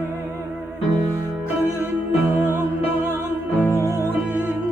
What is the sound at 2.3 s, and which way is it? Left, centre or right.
Music, right.